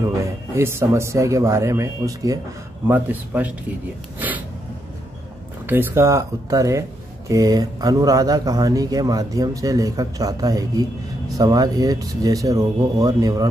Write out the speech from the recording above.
हुए हैं। इस समस्या के बारे में उसके मत स्पष्ट कीजिए। तो इसका उत्तर है कि अनुराधा कहानी के माध्यम से लेखक चाहता है कि समाज एड्स जैसे रोगों और निवारण।